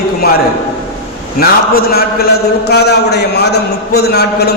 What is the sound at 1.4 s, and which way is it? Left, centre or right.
A man's voice, left.